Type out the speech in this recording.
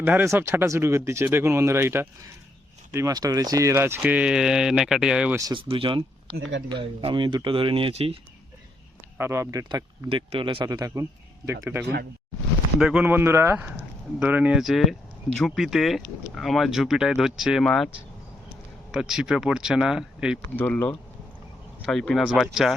ধারে সব ছাটা শুরু করে দিচ্ছে। দেখুন বন্ধুরা, এই মাছটা ধরেছি। এরা আজকে নেকাটিয়া হয়ে বসছে দুজন, আমি দুটো ধরে নিয়েছি। আরও আপডেট দেখতে হলে সাথে থাকুন, দেখতে থাকুন। দেখুন বন্ধুরা, ধরে নিয়েছে ঝুঁপিতে, আমার ঝুঁপিটাই ধরছে মাছ, তা ছিপে পড়ছে না, এই ধরলো সাইপিনাস বাচ্চা।